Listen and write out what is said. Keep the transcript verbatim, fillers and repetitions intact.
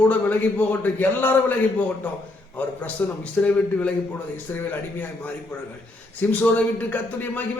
கூட விலகி போகட்டும், எல்லாரும் விலகி போகட்டும். அவர் பிரசன்னம் இஸ்ரவேல் விட்டு விலகி போனது. இஸ்ரவேல் அடிமையாய் மாறி போனார்கள். சிம்சோனை விட்டு கர்த்தருடைய மகிமை.